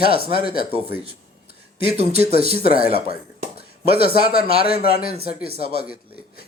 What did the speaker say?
असणार आहे त्या तोफेची, ती तुमची तशीच राहायला पाहिजे. मग जसं आता नारायण राणेंसाठी सभा घेतली.